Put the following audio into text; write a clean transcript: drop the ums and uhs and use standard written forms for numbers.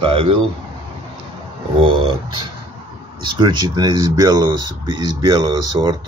Вот. Исключительно из белого сорта.